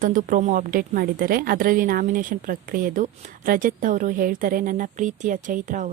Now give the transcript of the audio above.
ಒಂದು promo update ಮಾಡಿದ್ದಾರೆ. ಅದರಲ್ಲಿ ನಾಮಿನೇಷನ್ ಪ್ರಕ್ರಿಯೆದು ರಜತ್ ಅವರು ಹೇಳ್ತಾರೆ, ನನ್ನ ಪ್ರೀತಿಯ ಚೈತ್ರ.